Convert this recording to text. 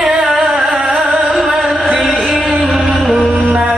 إن.